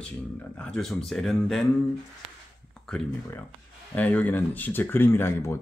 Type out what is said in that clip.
수 있는 아주 좀 세련된 그림이고요. 여기는 실제 그림이라기보다.